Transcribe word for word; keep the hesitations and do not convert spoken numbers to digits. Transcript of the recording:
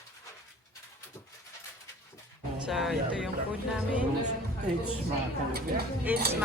So, ito yung food namin. Eet smakelijk. It's.